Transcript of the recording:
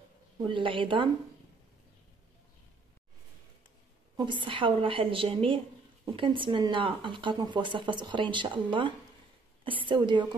والعظام. وبالصحه والراحة للجميع، وكنتمنى ألقاكم في وصفات أخرى ان شاء الله. استودعكم.